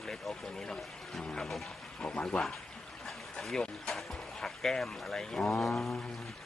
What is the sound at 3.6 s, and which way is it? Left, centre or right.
Speech, centre.